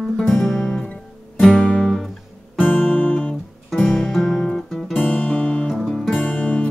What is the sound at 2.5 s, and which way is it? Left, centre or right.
Guitar, left.